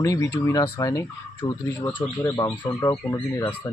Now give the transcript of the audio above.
Bituminous হয়নি। 34 বছর ধরে বামফ্রন্টরাও কোনোদিন এই রাস্তা।